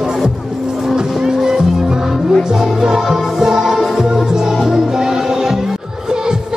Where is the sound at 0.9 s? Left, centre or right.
Centre.